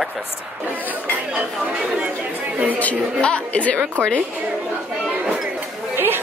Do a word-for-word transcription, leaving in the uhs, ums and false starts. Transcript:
Breakfast. Ah, is it recording?